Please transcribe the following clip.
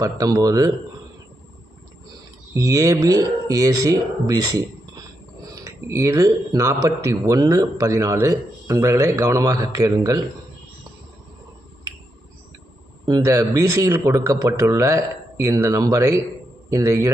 19, AB AC BC இது 41 14. நண்பர்களே, கவனமாக கேளுங்கள். இந்த பிசியில் கொடுக்கப்பட்டுள்ள இந்த நம்பரை இந்த